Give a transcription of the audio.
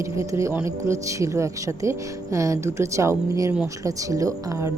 এর ভেতরে অনেকগুলো ছিল একসাথে, দুটো চাউমিনের মশলা ছিল আর।